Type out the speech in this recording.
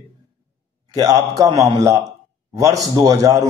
कि आपका मामला वर्ष 2000।